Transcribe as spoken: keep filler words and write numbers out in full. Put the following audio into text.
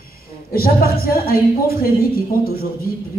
J'appartiens à une confrérie qui compte aujourd'hui plus.